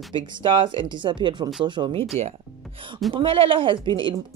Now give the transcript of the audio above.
Big stars and disappeared from social media. Mpumelelo has been in